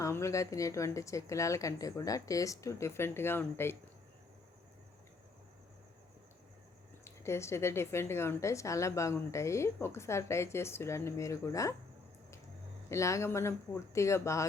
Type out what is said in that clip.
మామూలుగా తినేటువంటి చెక్కిలాల కంటే కూడా టేస్ట్ డిఫరెంట్గా ఉంటాయి. టేస్ట్ అయితే డిఫరెంట్గా ఉంటాయి, చాలా బాగుంటాయి. ఒకసారి ట్రై చేసి చూడండి మీరు కూడా. ఇలాగ మనం పూర్తిగా బాగా.